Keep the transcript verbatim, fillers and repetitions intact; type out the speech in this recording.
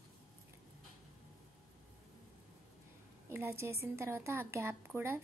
ఇలా చేసిన తర్వాత ఆ గ్యాప్ కూడా